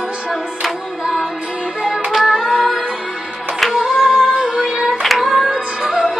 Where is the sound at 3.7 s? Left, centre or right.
Centre.